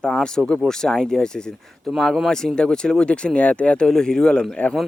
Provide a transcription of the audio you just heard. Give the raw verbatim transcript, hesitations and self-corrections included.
তা আর চোখে পড়ছে, আই দিয়ে এসেছে। তো মা গো মা চিন্তা করছিল, ওই দেখছেন এত এত হলো হিরো আলম। এখন।